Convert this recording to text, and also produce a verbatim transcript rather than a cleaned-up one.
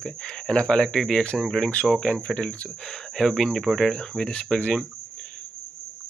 Anaphylactic reaction including shock and fatal have been reported with cefixime.